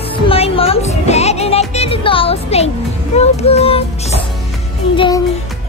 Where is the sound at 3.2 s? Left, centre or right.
Centre.